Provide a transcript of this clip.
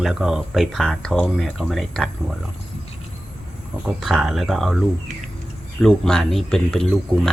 แล้วก็ไปผ่าท้องเนี่ยเขาไม่ได้ตัดหัวหรอก เขาก็ผ่าแล้วก็เอาลูกมานี่เป็นลูกกุมาร